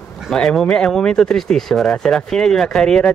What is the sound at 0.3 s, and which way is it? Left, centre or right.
Speech, centre.